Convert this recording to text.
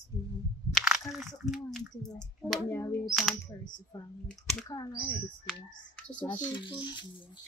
Cause something I want to do. But mi a wait pon person from work. Mi call her already still. So she come? Yeah.